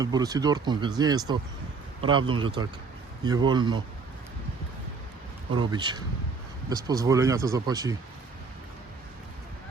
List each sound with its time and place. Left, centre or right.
0.0 s speech: centre
5.5 s speech: centre